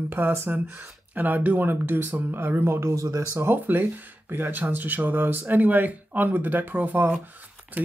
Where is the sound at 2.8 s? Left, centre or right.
Right.